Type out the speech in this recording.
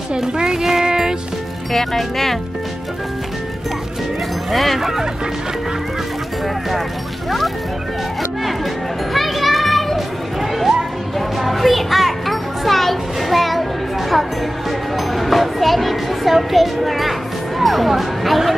And burgers. Kaya kain na. Na. Welcome. Hi guys! We are outside. Well, it's public. They said it is okay for us. I